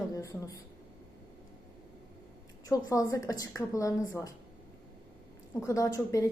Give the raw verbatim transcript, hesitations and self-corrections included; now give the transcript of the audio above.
Alıyorsunuz. Çok fazla açık kapılarınız var. O kadar çok bereket.